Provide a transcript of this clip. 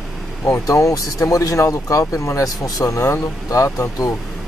Bom, então o sistema original do carro permanece funcionando, tá? Tanto